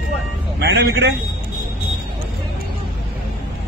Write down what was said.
Madam इकडे.